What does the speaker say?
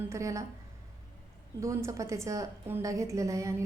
नंतर याला 2 चपात्याचा उंडा घेतलेला आहे आणि.